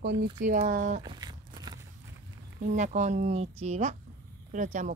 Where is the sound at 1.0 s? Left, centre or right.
Centre.